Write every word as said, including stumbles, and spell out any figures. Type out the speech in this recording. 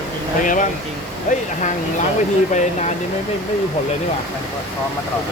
เป็นไงบ้าง เฮ้ยห่างล้างเวทีไปนานนี่ไม่ไม่ไม่มีผลเลยนี่หว่า ซ้อมมาตลอด.